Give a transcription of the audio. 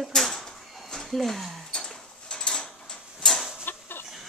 Look.